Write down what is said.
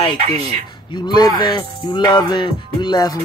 Then you living, you loving, you laughing.